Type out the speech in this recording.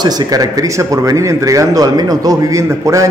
Se caracteriza por venir entregando al menos dos viviendas por año.